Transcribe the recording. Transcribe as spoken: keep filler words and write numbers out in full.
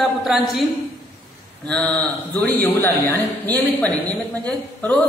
पुत्रांची जोडी येऊ लागली आणि नियमितपणे, नियमित म्हणजे रोज.